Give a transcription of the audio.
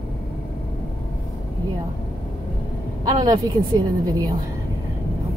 Yeah. I don't know if you can see it in the video.